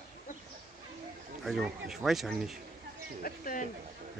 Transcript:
Also, ich weiß ja nicht. Was denn?